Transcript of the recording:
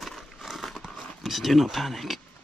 So do not panic.